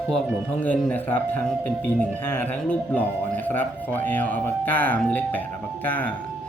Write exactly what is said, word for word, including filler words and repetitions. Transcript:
พวกหลวงพ่อเงินนะครับ ทั้งเป็นปี หนึ่งห้า ทั้งรูปหล่อนะครับคอ L อัปาก้ามือเลขแปดอัปาก้า